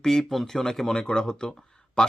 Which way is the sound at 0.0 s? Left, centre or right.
Centre.